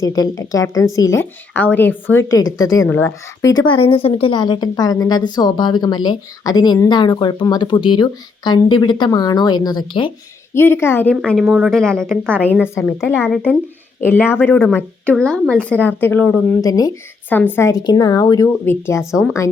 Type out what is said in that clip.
ക്യാപ്റ്റൻസിയിൽ ആ ഒരു എഫേർട്ട് എടുത്തത് എന്നുള്ളത്. അപ്പോൾ ഇത് പറയുന്ന സമയത്ത് ലാലേട്ടൻ പറയുന്നുണ്ട്, അത് സ്വാഭാവികമല്ലേ, അതിനെന്താണ് കുഴപ്പം, അത് പുതിയൊരു കണ്ടുപിടുത്തമാണോ എന്നതൊക്കെ. ഈ ഒരു കാര്യം അനുമോളോട് ലാലേട്ടൻ പറയുന്ന സമയത്ത് ലാലേട്ടൻ എല്ലാവരോടും മറ്റുള്ള മത്സരാർത്ഥികളോടൊന്നും തന്നെ സംസാരിക്കുന്ന ആ ഒരു വ്യത്യാസവും.